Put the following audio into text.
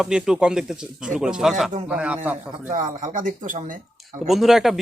আপনি একটু কম দেখতে শুরু করেছেন। একদম মানে হালকা দেখতো সামনে। তো বন্ধুরা, একটা।